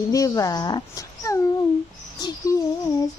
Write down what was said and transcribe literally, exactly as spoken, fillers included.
Di ba? Oh, yes.